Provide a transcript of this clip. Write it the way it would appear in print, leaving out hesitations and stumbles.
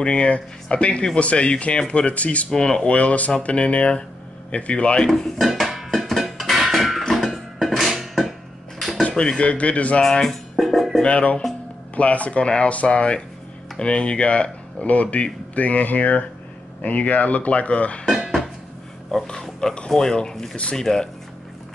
In. I think people say you can put a teaspoon of oil or something in there if you like. It's pretty good, good design. Metal, plastic on the outside, and then you got a little deep thing in here, and you got look like a coil. You can see that.